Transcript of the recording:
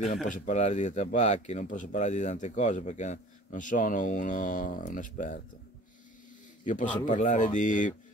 Non posso parlare di tabacchi, non posso parlare di tante cose perché non sono un esperto. Io posso parlare di.